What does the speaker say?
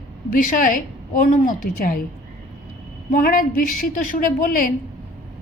বিষয়ে অনুমতি চাই। মহারাজ বিস্মিত সুরে বললেন,